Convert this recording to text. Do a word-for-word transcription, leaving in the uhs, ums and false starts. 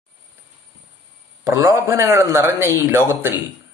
പ്രലോഭനങ്ങൾ നിറഞ്ഞ ഈ ലോകത്തിൽ.